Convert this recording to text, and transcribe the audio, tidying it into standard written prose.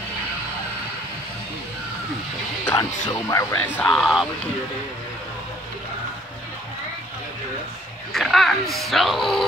Consumerism. Consumerism.